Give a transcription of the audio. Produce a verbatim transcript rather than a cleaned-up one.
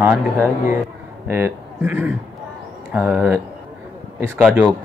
जो है ये ए, आ, इसका जो।